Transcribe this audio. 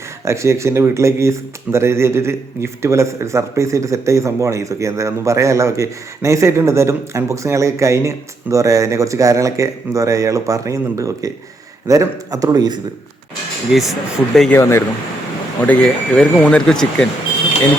അക്ഷയന്റെ വീട്ടിലേക്ക് എന്താ പറയുക, ഒരു ഗിഫ്റ്റ് പോലെ ഒരു സർപ്രൈസ് ആയിട്ട് സെറ്റായ സംഭവമാണ് ഗൈസ്. ഓക്കെ, എന്താ ഒന്നും പറയാനല്ല. ഓക്കെ, നൈസായിട്ടുണ്ട്. എന്തായാലും അൺബോക്സിങ് ആളൊക്കെ കഴിഞ്ഞ് എന്താ പറയുക, അതിനെ കുറച്ച് കാര്യങ്ങളൊക്കെ എന്താ പറയുക അയാൾ പറയുന്നുണ്ട്. ഓക്കെ, എന്തായാലും അത്രയുള്ളൂ ഗൈസ്. ഇത് ഗൈസ് ഫുഡ് കഴിക്കാൻ വന്നായിരുന്നു അങ്ങോട്ടേക്ക്. ഇവർക്ക് മൂന്നുപേർക്കും ചിക്കൻ, എനിക്ക്.